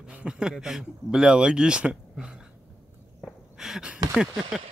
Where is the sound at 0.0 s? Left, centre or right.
Centre.